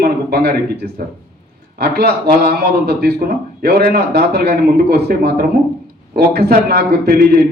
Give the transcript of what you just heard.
మనకు బంగారు ఎక్కిచ్చిస్తారు. అట్లా వాళ్ళ ఆమోదంతో తీసుకున్నాం. ఎవరైనా దాతలు కానీ ముందుకు వస్తే మాత్రము ఒక్కసారి నాకు తెలియజేయండి.